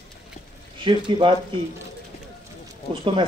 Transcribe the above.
शिव की बात की, उसको मैं।